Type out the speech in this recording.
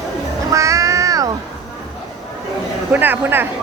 ว้าว พุ่นน่ะพุ่นน่ะ